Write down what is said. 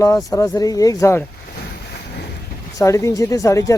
सरासरी एक झाड 350 ते 450.